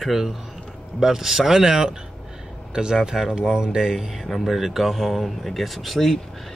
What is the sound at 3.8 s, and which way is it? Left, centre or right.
Speech, centre.